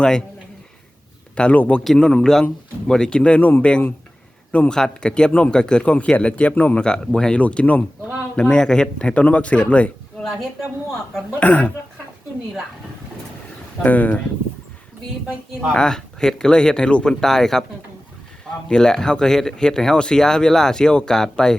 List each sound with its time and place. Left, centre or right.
0.0 s speech: centre
1.4 s speech: centre
1.8 s speech: centre
11.3 s speech: centre
13.8 s speech: centre
15.7 s speech: centre
18.7 s speech: centre